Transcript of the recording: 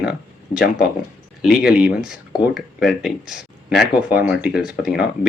Jump ஆகும். Legal events, court verdicts. Natco pharmaceuticals பார்த்தீங்கன்னா.